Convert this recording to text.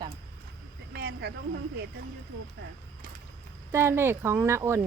แมนค่ะต้องทั้งเพจทั้ง YouTube ค่ะ แต่เลขของน้าอ้น